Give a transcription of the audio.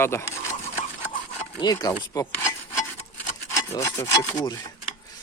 Nika, uspokój się. Zostaw te kury.